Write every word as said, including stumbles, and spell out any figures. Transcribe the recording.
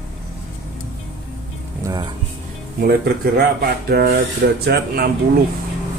Nah, mulai bergerak pada derajat enam puluh.